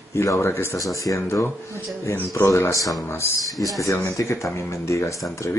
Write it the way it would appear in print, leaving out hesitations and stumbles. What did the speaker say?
Y la obra que estás haciendo en pro de las almas, y especialmente que también bendiga esta entrevista.